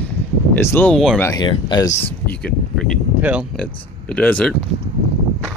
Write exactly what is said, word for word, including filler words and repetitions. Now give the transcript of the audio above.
It's a little warm out here, as you can freaking tell. It's the desert.